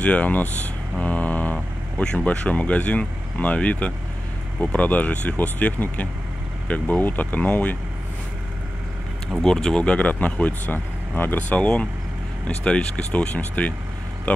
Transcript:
Друзья, у нас очень большой магазин на Авито по продаже сельхозтехники, как БУ, так и новый. В городе Волгоград находится агросалон на исторической 183. Там